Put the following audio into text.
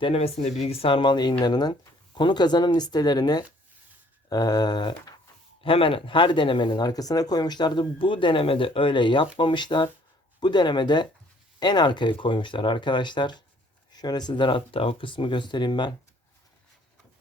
Denemesinde Bilgi Sarmal Yayınları'nın konu kazanım listelerini hemen her denemenin arkasına koymuşlardı. Bu denemede öyle yapmamışlar. Bu denemede en arkaya koymuşlar arkadaşlar. Şöyle sizlere hatta o kısmı göstereyim ben.